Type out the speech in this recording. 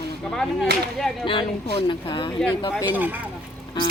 กลับบ้านยังไงแยก หน้าลุงพลนะคะ นี่ก็เป็น